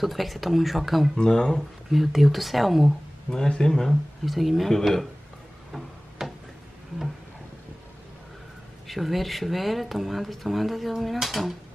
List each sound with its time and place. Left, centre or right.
0.0 s speech: centre
1.1 s speech: centre
1.9 s speech: centre
3.3 s speech: left
3.6 s speech: centre
5.7 s a sound: centre
8.8 s speech: centre